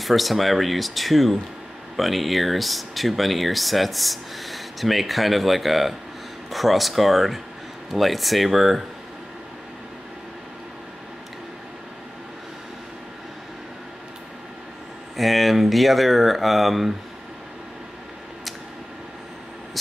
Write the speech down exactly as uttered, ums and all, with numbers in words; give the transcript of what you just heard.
First time I ever used two bunny ears, two bunny ear sets to make kind of like a crossguard lightsaber. And the other um,